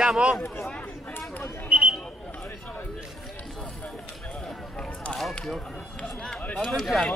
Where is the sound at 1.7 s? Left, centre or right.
Right.